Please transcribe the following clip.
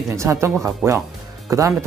괜찮았던 것 같고요. 그 다음에.